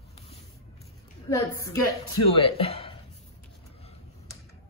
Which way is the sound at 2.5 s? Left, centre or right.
Centre.